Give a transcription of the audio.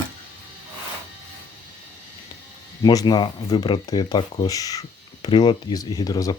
Можна вибрати також прилад із гідрозапором.